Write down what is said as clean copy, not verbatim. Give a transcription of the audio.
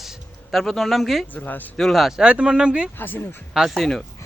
তারপর তোমার নাম কি? জুলহাস। জুলহাস। এই তোমার নাম কি? হাসিনুর। হাসিনুর।